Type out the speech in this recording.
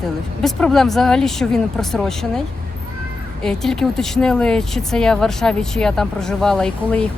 Без проблем взагалі, що він просрочений. Тільки уточнили, чи це я в Варшаві, чи я там проживала, і коли їх.